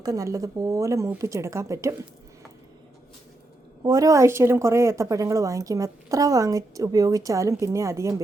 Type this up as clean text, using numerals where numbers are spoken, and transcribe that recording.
നല്ലതുപോലെ മൂപ്പിച്ചെടുക്കാൻ പറ്റും. ഓരോ ആഴ്ചയിലും കുറേ ഏത്തപ്പഴങ്ങൾ വാങ്ങിക്കും. എത്ര വാങ്ങി ഉപയോഗിച്ചാലും പിന്നെ അധികം.